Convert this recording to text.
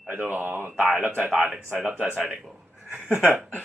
睇到咯，大粒真係大力，細粒真係細力喎。